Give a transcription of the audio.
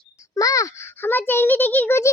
মা, হামার চেংড়ি দেখিস গজি।